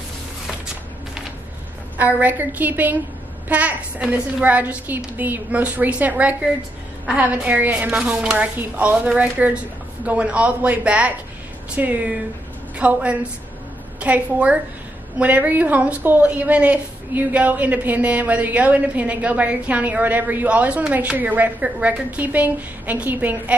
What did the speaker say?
Our record keeping packs, and this is where I just keep the most recent records. I have an area in my home where I keep all of the records going all the way back to Colton's K4. Whenever you homeschool, even if you go independent, whether you go independent, go by your county or whatever, you always want to make sure you're record keeping and keeping